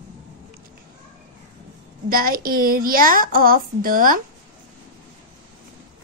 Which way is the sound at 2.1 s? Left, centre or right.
Right.